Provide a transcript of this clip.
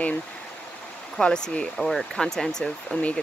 Quality or content of omega.